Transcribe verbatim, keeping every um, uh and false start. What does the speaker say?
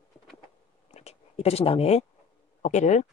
이렇게 입혀주신 다음에 어깨를.